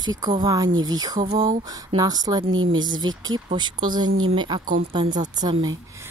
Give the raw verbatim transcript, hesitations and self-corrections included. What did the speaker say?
Modifikováni výchovou, následnými zvyky, poškozeními a kompenzacemi.